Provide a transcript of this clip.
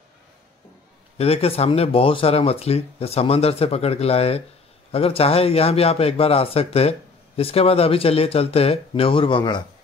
ये देखिए सामने बहुत सारा मछली ये समंदर से पकड़ के लाए हैं। अगर चाहे यहाँ भी आप एक बार आ सकते हैं। इसके बाद अभी चलिए चलते हैं नेहुर बंगला।